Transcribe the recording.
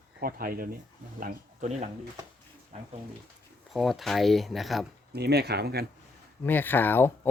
พ่อไทยตัวนี้หลังตัวนี้หลังดี หลังตรงดี พ่อไทยนะครับ นี่แม่ขาวเหมือนกัน แม่ขาว